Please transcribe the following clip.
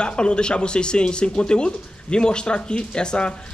Para não deixar vocês sem conteúdo, vim mostrar aqui essa.